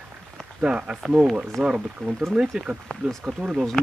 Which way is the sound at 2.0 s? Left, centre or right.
Left.